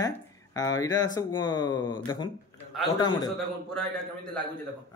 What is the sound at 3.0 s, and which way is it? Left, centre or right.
Speech, centre.